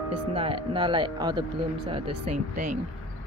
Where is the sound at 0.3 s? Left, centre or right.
Centre.